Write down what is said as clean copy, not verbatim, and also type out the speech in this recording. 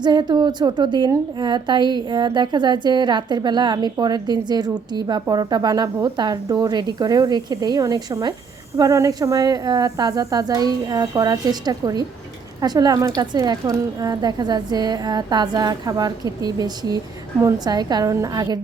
যেহেতু ছোট দিন, তাই দেখা যায় যে রাতের বেলা আমি পরের দিন যে রুটি বা পরোটা বানাবো তার do ready করেও রেখে দেই অনেক সময়। আবার অনেক সময় তাজা তাজাই করার চেষ্টা করি। আসলে আমার কাছে এখন দেখা যায় যে তাজা খাবার খেতেই বেশি মন চায়, কারণ আগের।